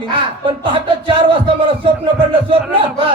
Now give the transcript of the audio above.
पण पहाटे 4 वाजता मला स्वप्न पडलं, स्वप्न.